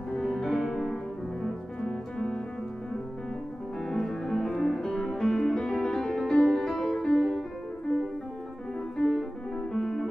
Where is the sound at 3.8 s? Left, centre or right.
Centre.